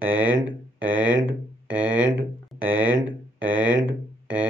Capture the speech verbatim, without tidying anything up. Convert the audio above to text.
And, and, and, and, and, and.